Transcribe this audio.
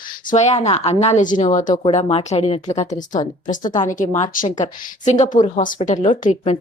స్వయాన అన్నా లెజినోవాతో కూడా మాట్లాడినట్లుగా తెలుస్తోంది. ప్రస్తుతానికి మార్క్ శంకర్ సింగపూర్ హాస్పిటల్లో ట్రీట్మెంట్